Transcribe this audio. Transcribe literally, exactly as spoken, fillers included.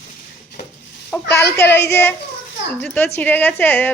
ও কালকের ওই যে জুতো ছিঁড়ে গেছে।